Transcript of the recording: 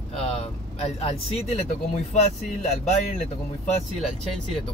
Al City le tocó muy fácil, al Bayern le tocó muy fácil, al Chelsea le tocó.